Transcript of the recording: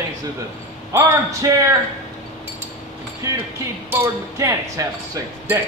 Things that the armchair computer keyboard mechanics have to say today.